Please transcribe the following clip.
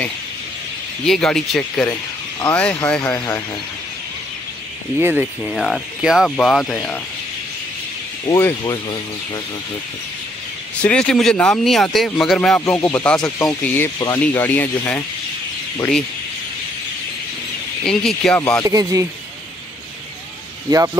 ये गाड़ी चेक करें, आए हाय हाय हाय हाय, ये देखें यार क्या बात है यार, ओए होए होए होए होए होए होए। सीरियसली मुझे नाम नहीं आते, मगर मैं आप लोगों को बता सकता हूँ कि ये पुरानी गाड़ियाँ जो हैं बड़ी, इनकी क्या बात है जी। ये आप लोग।